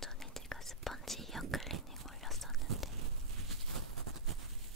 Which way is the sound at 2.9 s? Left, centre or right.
Right.